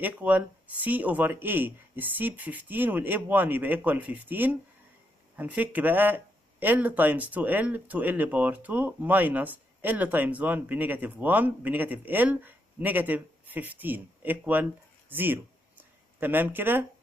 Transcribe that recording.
Equal C over A. ال C ب 15 وال A ب 1، يبقى equal 15. هنفك بقى L times 2L ب 2L power 2 minus L times 1 ب negative 1 ب negative L negative 15 equal 0. تمام كده.